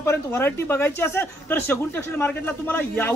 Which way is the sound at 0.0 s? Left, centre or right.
Centre.